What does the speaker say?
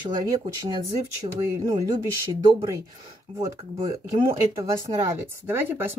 Человек очень отзывчивый, ну, любящий, добрый. Вот, как бы ему это вас нравится. Давайте посмотрим.